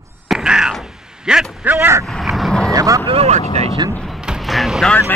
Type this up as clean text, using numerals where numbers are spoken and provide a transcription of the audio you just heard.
Now, get to work. Step up to the workstation and start.